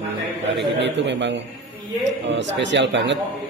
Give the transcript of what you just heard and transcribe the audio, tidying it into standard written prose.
Hari ini itu memang spesial banget.